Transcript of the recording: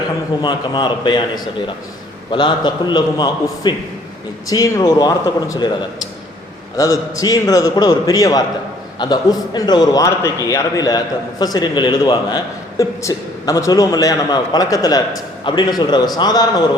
ஹம்ஹுமா comma ரப்பயானி சகீரா வலா தகுல்லஹுமா உஃபின். நீ சீன்ற ஒரு வார்த்தை கூட சொல்லிடாத. அதாவது சீன்றது கூட ஒரு பெரிய வார்த்தை. அந்த உஃப் என்ற ஒரு வார்த்தைக்கு அரபியில் முஃபஸிரீன்கள் எழுதுவாங்க இப்ச்சு. நம்ம சொல்லுவோம் இல்லையா, நம்ம பழக்கத்தில் அப்படின்னு சொல்கிற ஒரு சாதாரண ஒரு